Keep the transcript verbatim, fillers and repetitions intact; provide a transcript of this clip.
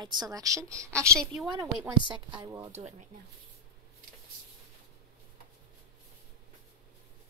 Selection. Actually, if you wanna wait one sec, I will do it right now.